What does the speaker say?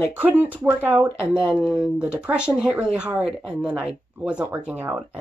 I couldn't work out, and then the depression hit really hard, and then I wasn't working out.